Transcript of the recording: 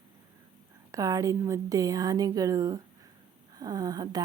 ಕಾಡಿನ ಮಧ್ಯೆ ಆನೆಗಳು.